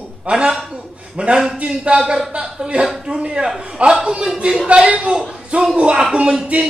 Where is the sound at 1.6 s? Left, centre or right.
Right.